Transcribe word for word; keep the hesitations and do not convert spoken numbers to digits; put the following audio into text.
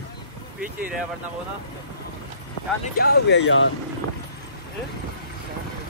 पीछे ही रहे, वरना वो ना क्या नहीं क्या हो गया यार।